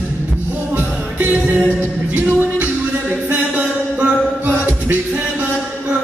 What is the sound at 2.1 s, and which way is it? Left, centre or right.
Music, right.